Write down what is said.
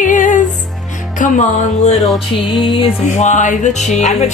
Come on, little cheese. Why the cheese? I'm a